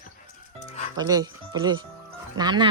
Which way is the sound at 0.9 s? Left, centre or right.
Centre.